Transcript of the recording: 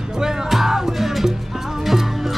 Well, I will.